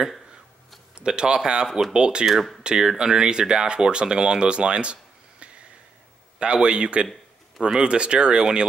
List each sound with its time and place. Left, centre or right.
0.9 s speech: right
2.2 s speech: centre
2.6 s speech: right
6.4 s speech: right